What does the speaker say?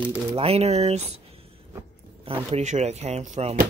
Liners. I'm pretty sure that came from